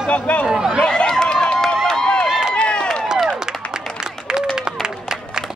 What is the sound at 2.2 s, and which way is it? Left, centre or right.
Run, centre.